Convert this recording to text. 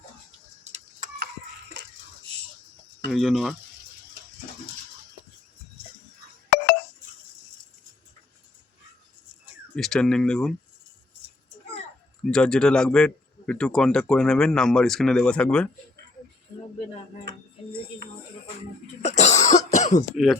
এই যে নর। স্ট্যান্ডিং দেখুন। যার যেটা লাগবে একটু কন্ট্যাক্ট করে নেবেন, নাম্বার স্ক্রিনে দেওয়া থাকবে। এই।